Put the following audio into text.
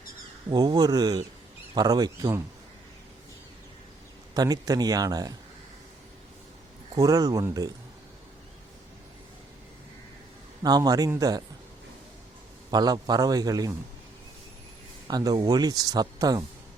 ஒவ்வொரு பறவைக்கும் தனித்தனியான குரல் உண்டு. நாம் அறிந்த பல பறவைகளின் அந்த ஒலி சத்தம்.